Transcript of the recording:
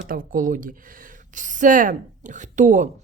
В колоді. Все, хто.